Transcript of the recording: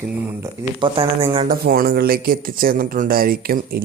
ുമുണ്ട്. ഇതിപ്പോൾ തന്നെ നിങ്ങളുടെ ഫോണുകളിലേക്ക് എത്തിച്ചേർന്നിട്ടുണ്ടായിരിക്കും.